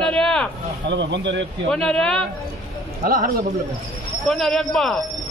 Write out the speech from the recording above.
હાલો ભાઈ, 15 1 થી. 15 1. હાલો, હારું બબલો. 15 1 માં.